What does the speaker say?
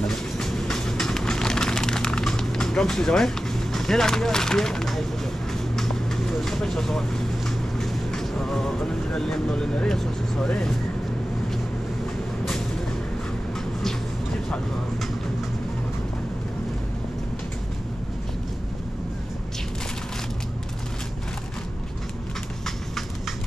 Drumstick छ है। धेरै हामी बियर अनि आइपुग्यो। सबै छ सामान। अनन्तिरा ल्याम्ब नलिने अरे, ससेज छ अरे। चिप्स हाल्नु।